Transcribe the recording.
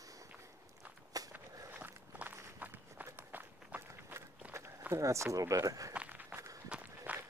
That's a little better.